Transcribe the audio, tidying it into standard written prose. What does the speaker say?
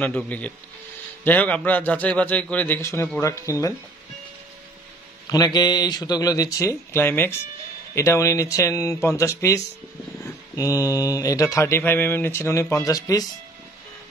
না ডুপ্লিকেট। যাই হোক, আপনারা যাচাই বাছাই করে দেখে শুনে প্রোডাক্ট কিনবেন। ওনাকে এই সুতোগুলো দিচ্ছি ক্লাইম্যাক্স, এটা উনি নিচ্ছেন 50 পিস, এটা 35 mm নিচ্ছেন উনি 50 পিস।